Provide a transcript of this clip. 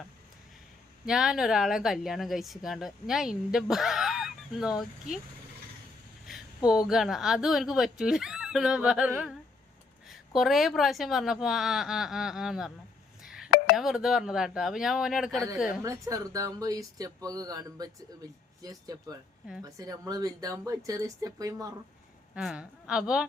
ഞാനൊരാളെ കല്യാണം കഴിച്ചിക്കാണ്ട് ഞാൻ എന്റെ നോക്കി പോകാണ്, അതും എനിക്ക് പറ്റൂല എന്ന് പറഞ്ഞു. കുറേ പ്രാവശ്യം പറഞ്ഞപ്പോൾ ആ ആ ആ ആ എന്ന് പറഞ്ഞു. ഞാൻ വെറുതെ പറഞ്ഞതാട്ടോ. അപ്പൊ ഞാൻ ഓനെ ഇടക്കിടക്ക് നമ്മളെ ചെറുതാകുമ്പോ ഈ സ്റ്റെപ്പൊക്കെ കാണുമ്പോ വലിയ സ്റ്റെപ്പാണ്, പക്ഷെ നമ്മള് വലുതാകുമ്പോ ചെറിയ സ്റ്റെപ്പായി മാറും. ആ, അപ്പോൾ.